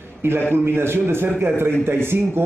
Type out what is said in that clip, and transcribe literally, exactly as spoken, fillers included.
Y la culminación de cerca de treinta y cinco.